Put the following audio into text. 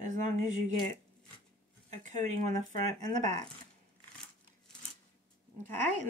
As long as you get a coating on the front and the back. Okay, and